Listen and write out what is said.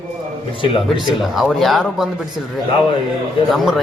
ಬಿಡಿಸಿಲ್ಲ. ಬಿಡಿಸಿಲ್ಲ. ಅವ್ರು ಯಾರು ಬಂದು ಬಿಡಿಸಿಲ್ರಿ. ಯಾವ ನಮ್ಮ.